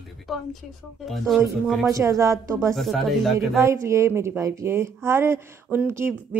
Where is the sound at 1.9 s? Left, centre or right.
Right.